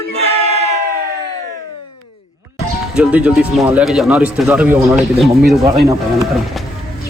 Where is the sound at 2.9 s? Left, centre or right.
Centre.